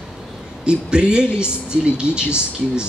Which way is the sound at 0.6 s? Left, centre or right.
Right.